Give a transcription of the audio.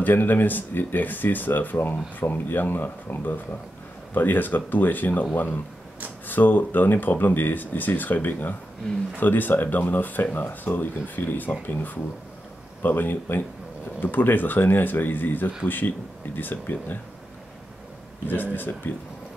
Congenital means it exists from young, from birth. But it has got two actually, not one. So the only problem is, you see it's quite big. So these are abdominal fat, so you can feel it, it's not painful. But when to prove that it's a hernia, it's very easy. You just push it, it disappeared. Eh? It just disappeared.